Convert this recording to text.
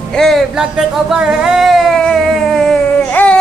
Hey, vlog take over! Hey! Hey!